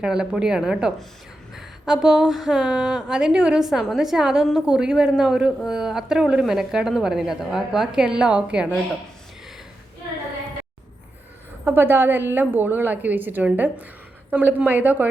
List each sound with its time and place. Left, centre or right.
0.0 s a woman's voice: centre
11.6 s a woman's voice: right